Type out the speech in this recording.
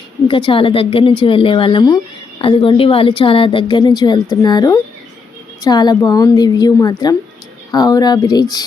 ఇంకా చాలా దగ్గర నుంచి వెళ్ళే వాళ్ళము. అదిగోండి వాళ్ళు చాలా దగ్గర నుంచి వెళ్తున్నారు. చాలా బాగుంది వ్యూ మాత్రం. హౌరా బ్రిడ్జ్.